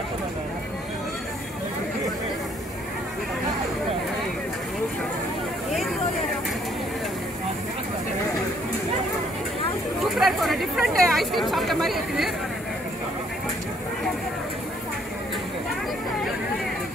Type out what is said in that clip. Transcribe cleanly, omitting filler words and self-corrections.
சூப்பராக இருக்கு. ஒரு different ice cream சாப்பிட்ட மாதிரி இருக்குது.